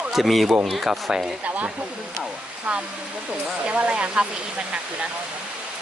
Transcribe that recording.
จะมีวงกาแฟ แต่ว่าความเรียกว่าอะไรอะคาเฟอีนมันหนักอยู่นะ